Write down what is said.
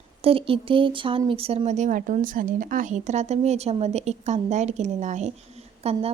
तर इथे छान मिक्सरमध्ये वाटून झालेलं आहे. तर आता मी याच्यामध्ये एक कांदा ॲड केलेला आहे. कांदा.